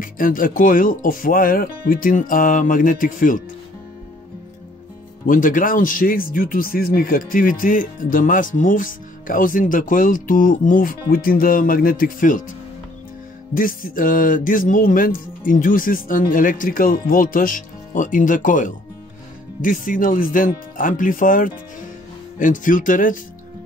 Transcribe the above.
And a coil of wire within a magnetic field. When the ground shakes due to seismic activity, the mass moves, causing the coil to move within the magnetic field. This movement induces an electrical voltage in the coil. This signal is then amplified and filtered.